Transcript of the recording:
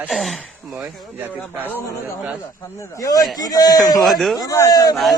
বয় জাতির ক্রাশ, আমাদের ক্রাশ মধু।